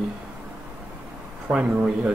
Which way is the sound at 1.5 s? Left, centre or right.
Centre.